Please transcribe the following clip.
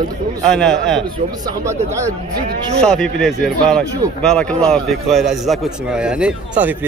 أنا بصح من بعد تعاد تزيد تشوف. Ça fait plaisir، بارك الله فيك خويا العزيز، راكم تسمعوا يعني ça fait.